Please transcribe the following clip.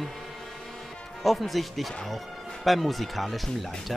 Offensichtlich auch beim musikalischen Leiter.